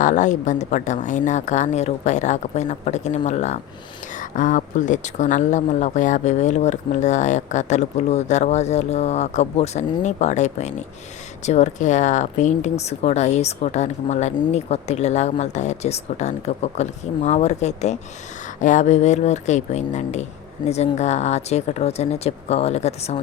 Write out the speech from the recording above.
చాలా ఇబ్బంది పడ్డాము. అయినా కానీ రూపాయి రాకపోయినప్పటికీ మళ్ళీ అప్పులు తెచ్చుకొని మళ్ళీ ఒక 50,000 వరకు మళ్ళీ ఆ యొక్క తలుపులు, దర్వాజాలు, ఆ కబ్బోర్డ్స్ అన్నీ పాడైపోయినాయి. చివరికి ఆ పెయింటింగ్స్ కూడా వేసుకోవటానికి మళ్ళీ అన్నీ కొత్త ఇళ్ళలాగా మళ్ళీ తయారు చేసుకోవటానికి ఒక్కొక్కరికి మా వరకు అయితే 50,000 వరకు అయిపోయిందండి. నిజంగా ఆ చీకటి రోజనే చెప్పుకోవాలి గత సంవత్సరం.